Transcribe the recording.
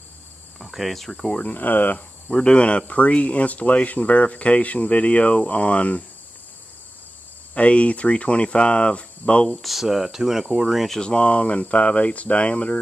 Okay, it's recording. We're doing a pre-installation verification video on AE325 bolts, 2¼ inches long and 5/8 diameter.